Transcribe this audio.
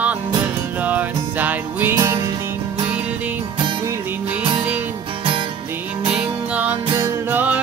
On the Lord's side. We lean, we lean, we lean, we lean, leaning on the Lord.